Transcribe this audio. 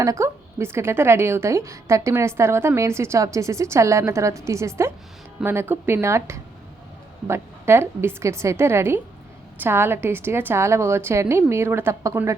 మనకు బిస్కెట్లు అయితే రెడీ అవుతాయి. 30 మినిట్స్ తర్వాత main switch off చేసేసి చల్లారిన తర్వాత తీసేస్తే మనకు peanut butter biscuits అయితే రెడీ. చాలా టేస్టీగా చాలా బాగా వచ్చాయండి. మీరు కూడా తప్పకుండా.